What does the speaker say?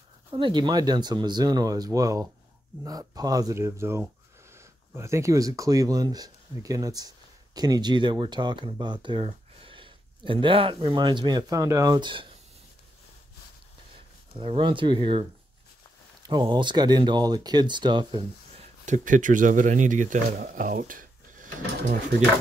I think he might have done some Mizuno as well. Not positive, though. But I think he was at Cleveland. Again, that's Kenny G that we're talking about there. And that reminds me, I found out, I run through here. Oh, I also got into all the kid stuff and took pictures of it. I need to get that out. I don't want to forget.